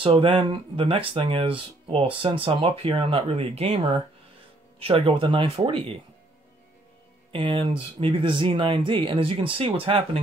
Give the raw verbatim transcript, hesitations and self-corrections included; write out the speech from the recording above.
So then the next thing is, well, since I'm up here and I'm not really a gamer, should I go with the nine forty E? And maybe the Z nine D? And as you can see, what's happening